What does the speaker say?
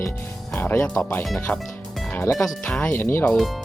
ระยะต่อไปนะครับ และก็สุดท้ายอันนี้เรา